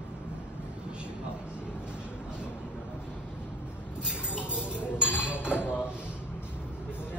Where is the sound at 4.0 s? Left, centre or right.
Centre.